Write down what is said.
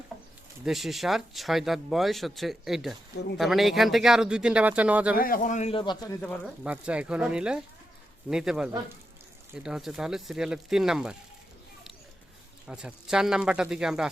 দেশি সার, 6 দাঁত বয়স হচ্ছে এইটা। তার মানে এখান থেকে আরো দুই তিনটা বাচ্চা নেওয়া যাবে। হ্যাঁ, এখনো নিলে বাচ্চা নিতে পারবে। বাচ্চা এখনো নিলে নিতে পারবে। এটা হচ্ছে তাহলে সিরিয়ালের 3 নাম্বার। আচ্ছা, 4 নাম্বারটার দিকে আমরা।